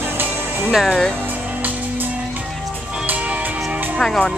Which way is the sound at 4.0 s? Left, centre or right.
Centre.